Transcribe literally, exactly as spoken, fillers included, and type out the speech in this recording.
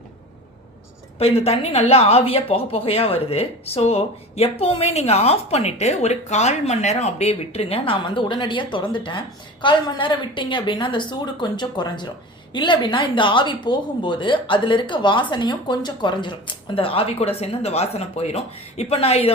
இப்போ இந்த தண்ணி நல்லா ஆவியாக புகை புகையாக வருது. ஸோ எப்போவுமே நீங்கள் ஆஃப் பண்ணிவிட்டு ஒரு கால் மணி நேரம் அப்படியே விட்டுருங்க. நான் வந்து உடனடியாக திறந்துட்டேன். கால் மணி நேரம் விட்டீங்க அப்படின்னா அந்த சூடு கொஞ்சம் குறைஞ்சிரும். இல்லை அப்படின்னா இந்த ஆவி போகும்போது அதில் இருக்க வாசனையும் கொஞ்சம் குறைஞ்சிரும். அந்த ஆவி கூட சேர்ந்து அந்த வாசனை போயிடும். இப்போ நான் இதை